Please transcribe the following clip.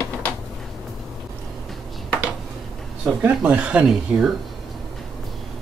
So I've got my honey here.